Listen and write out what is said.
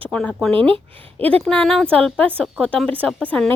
ಹೆಚ್ಕೊಂಡು ಹಾಕ್ಕೊಂಡೀನಿ. ಇದಕ್ಕೆ ನಾನು ಒಂದು ಸ್ವಲ್ಪ ಕೊತ್ತಂಬರಿ ಸೊಪ್ಪು ಸಣ್ಣ.